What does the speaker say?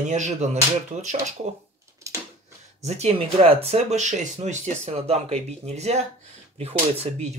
Неожиданно жертвует шашку. Затем играет cb6. Ну, естественно, дамкой бить нельзя. Приходится бить.